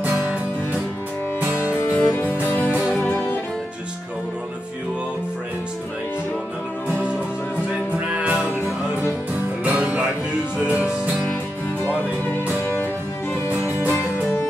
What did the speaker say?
I just called on a few old friends to make sure none of them was also sitting round at home alone like losers, plotting.